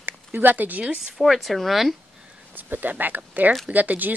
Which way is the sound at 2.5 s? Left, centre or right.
Right.